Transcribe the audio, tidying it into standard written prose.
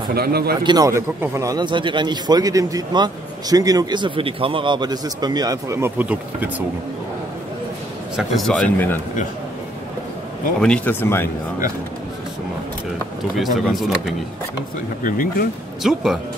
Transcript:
Von der anderen Seite. Genau, da guckt man von der anderen Seite rein. Ich folge dem Dietmar. Schön genug ist er für die Kamera, aber das ist bei mir einfach immer produktbezogen. Ich sag das zu allen Männern. Ja. Oh. Aber nicht, dass sie meinen, ja. Ja. Also, das ist immer, der Tobi ist da ganz unabhängig. Ich habe den Winkel. Super.